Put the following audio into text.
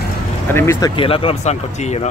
ອັນນີ້ມິສເຕີເກລາວກຳລັງສັ່ງເຂົ້າຈີ່ເນາະ.